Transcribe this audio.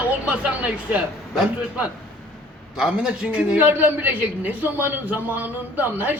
Olmasan da işte. Ben- Osman, Tahmin et çingeneyi. Kim nereden bilecek? Ne zamanın zamanında her